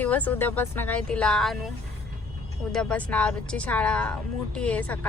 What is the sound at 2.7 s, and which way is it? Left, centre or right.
Speech, centre.